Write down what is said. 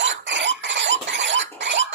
(no speech)